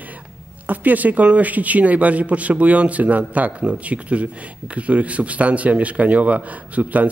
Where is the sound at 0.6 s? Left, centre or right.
Right.